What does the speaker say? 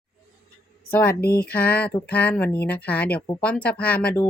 สวัสดีค่ะทุกท่านวันนี้นะคะ เดี๋ยวครูป้อมจะพามาดู